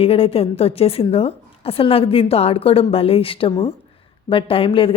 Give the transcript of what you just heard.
మీగడైతే ఎంత వచ్చేసిందో. అసలు నాకు దీంతో ఆడుకోవడం భలే ఇష్టము, బట్ టైం లేదు.